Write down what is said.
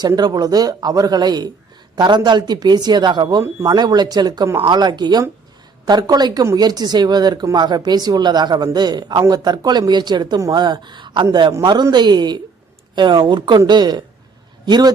சென்ற பொழுது அவர்களை தரந்தாழ்த்தி பேசியதாகவும் மன உளைச்சலுக்கும் ஆளாக்கியும் தற்கொலைக்கு முயற்சி செய்வதற்குமாக பேசியுள்ளதாக அவங்க தற்கொலை முயற்சி எடுத்து அந்த மருந்தை உட்கொண்டு.